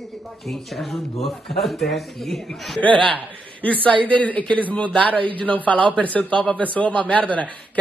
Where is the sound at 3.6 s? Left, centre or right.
Left.